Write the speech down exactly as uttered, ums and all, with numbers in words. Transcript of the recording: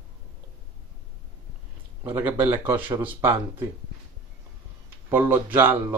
Guarda che belle cosce ruspanti. Pollo giallo.